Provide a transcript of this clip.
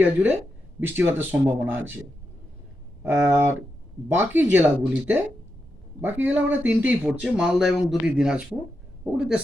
জুড়ে বৃষ্টিপাতের সম্ভাবনা আছে। আর বাকি জেলাগুলিতে, বাকি জেলা মানে তিনটেই পড়ছে, মালদা এবং দুটি দিনাজপুর, ওগুলিতে।